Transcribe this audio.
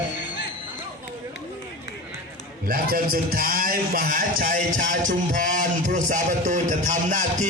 และคนสุดท้ายมหาชัยชาชุมพรผู้รักษาประตูจะทำหน้าที่